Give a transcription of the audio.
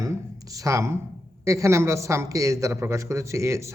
সাম, এখানে আমরা সামকে এস দ্বারা প্রকাশ করেছি। এ।